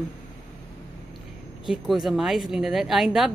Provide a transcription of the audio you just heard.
Que coisa mais linda, né? Ainda